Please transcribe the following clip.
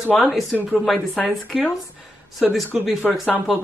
One is to improve my design skills. So this could be, for example,